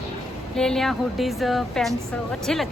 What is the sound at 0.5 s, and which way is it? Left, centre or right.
Speech, centre.